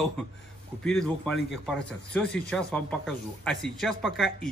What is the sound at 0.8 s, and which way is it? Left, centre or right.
Speech, centre.